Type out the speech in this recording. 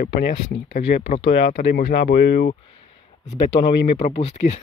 Je úplně jasný. Takže proto já tady možná bojuju s betonovými propustky.